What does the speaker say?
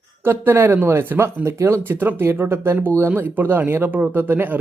കത്തനാർ എന്ന് പറയുന്ന സിനിമ. എന്തൊക്കെയാണ് ചിത്രം തിയേറ്ററിലോട്ട് എത്താൻ പോകുകയെന്ന് ഇപ്പോഴത്തെ അണിയറ പ്രവർത്തകർ തന്നെ.